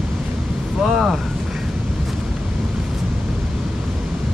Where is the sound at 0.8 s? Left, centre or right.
Centre.